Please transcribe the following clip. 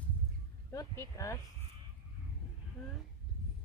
Don't kick us. Hmm?